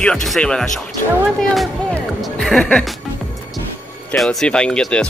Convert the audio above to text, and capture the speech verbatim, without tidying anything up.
You have to say about that shot. I want the other pin. Okay, let's see if I can get this.